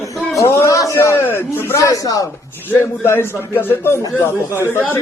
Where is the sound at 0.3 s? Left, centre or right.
Left.